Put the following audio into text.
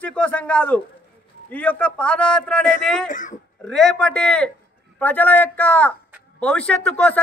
కోసం కాదు. ఈ యొక్క పాదయాత్ర అనేది రేపటి ప్రజల యొక్క భవిష్యత్తు కోసం.